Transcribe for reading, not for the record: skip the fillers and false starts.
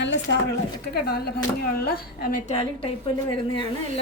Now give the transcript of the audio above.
നല്ല സ്റ്റാറുകളൊക്കെ കേട്ടോ. നല്ല ഭംഗിയുള്ള മെറ്റാലിക് ടൈപ്പിൽ വരുന്നതാണ്.